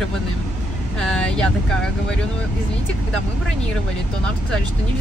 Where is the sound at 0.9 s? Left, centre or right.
Centre.